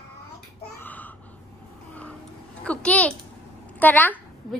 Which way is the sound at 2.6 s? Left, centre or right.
Centre.